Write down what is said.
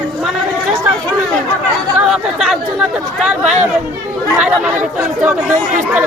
মানে করেছে, তাও শুনিনি। তাও ওকে চারজন চার ভাই মায়েরা মানে করতে ওকে ধরে খুঁজতে।